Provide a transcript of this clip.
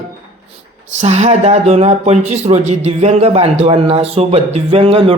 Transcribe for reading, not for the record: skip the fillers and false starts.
6/10/2025 रोजी दिव्यांग बांधवांना सोबत दिव्यांग.